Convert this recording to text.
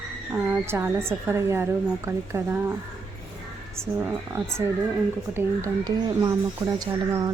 చాలా సఫర్ అయ్యారు మోకాలికి కదా. సో అటు సైడు ఇంకొకటి ఏంటంటే మా అమ్మ కూడా చాలా బాగా.